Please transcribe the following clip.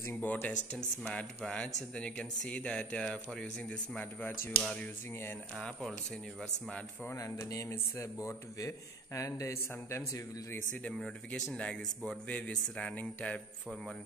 Using boAt S10 smartwatch, then you can see that for using this smartwatch you are using an app also in your smartphone, and the name is boAtWave. And sometimes you will receive a notification like this: boAtWave is running type. For more